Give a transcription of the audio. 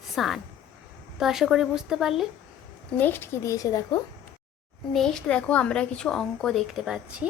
সান। তো আশা করি বুঝতে পারলে। নেক্সট কি দিয়েছে দেখো। নেক্সট দেখো আমরা কিছু অঙ্ক দেখতে পাচ্ছি।